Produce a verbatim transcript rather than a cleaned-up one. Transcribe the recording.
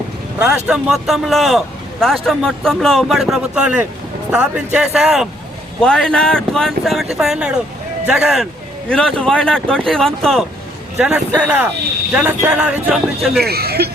రాష్ట్రం మొత్తంలో రాష్ట్రం మొత్తంలో ఉమ్మడి ప్రభుత్వాన్ని స్థాపించేశాం. Why not one seventy five అన్నాడు జగన్. ఈరోజు why not twenty వన్తో Janasena Janasena విజృంభించింది.